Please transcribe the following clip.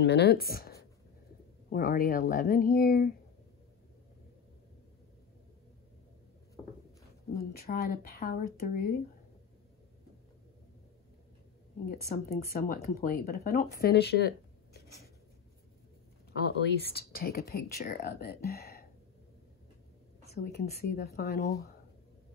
Minutes. We're already at 11 here. I'm gonna try to power through and get something somewhat complete, but if I don't finish it, I'll at least take a picture of it so we can see the final.